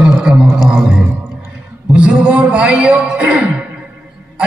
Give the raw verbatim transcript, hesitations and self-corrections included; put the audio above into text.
का मकाम है। बुजुर्गों और भाइयों।